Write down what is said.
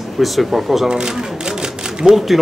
Questo è qualcosa molti.